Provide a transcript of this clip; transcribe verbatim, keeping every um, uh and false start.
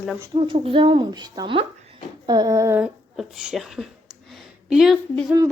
Hazırlamıştım. Çok güzel olmamıştı ama. Ee, ötüşü. Biliyorsun bizim.